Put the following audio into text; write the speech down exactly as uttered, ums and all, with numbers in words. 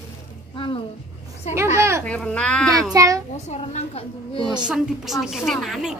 Anu. Nyoba. Sing renang. Jajal. Wes renang gak duwe. Bosen dipeseni kentenane.